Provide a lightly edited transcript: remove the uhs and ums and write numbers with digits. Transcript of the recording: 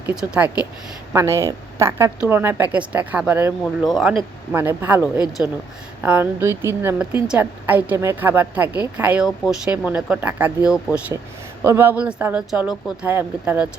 কিছু থাকে, মানে টাকার তুলনায় প্যাকেজটা খাবারের মূল্য অনেক মানে ভালো। এর জন্য 2-3 3-4 আইটেমের খাবার থাকে, খাইয়েও পোষে, মনে কর টাকা দিয়েও পোষে। ওর বাবা বলছে তাহলে চলো কোথায়, আমি তাহলে।